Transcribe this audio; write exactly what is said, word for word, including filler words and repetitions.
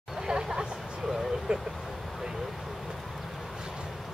Two hours.